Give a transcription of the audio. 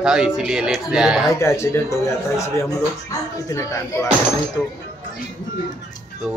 था, इसीलिए लेट से आया। भाई का एक्सीडेंट हो गया था, इसलिए हम लोग इतने टाइम को आ गए, नहीं तो।